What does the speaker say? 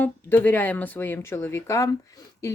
Довіряємо своїм чоловікам. І